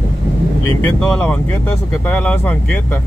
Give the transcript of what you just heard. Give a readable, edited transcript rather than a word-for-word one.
Limpié toda la banqueta, eso que está al lado es banqueta.